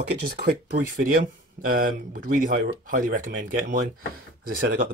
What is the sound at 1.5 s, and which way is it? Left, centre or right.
Speech, right.